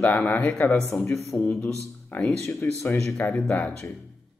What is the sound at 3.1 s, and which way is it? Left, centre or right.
Speech, left.